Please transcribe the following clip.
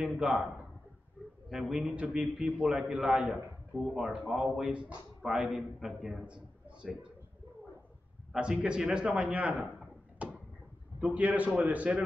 God. And we need to be people like Elijah who are always fighting against Satan. Así que si en esta mañana tú quieres obedecer el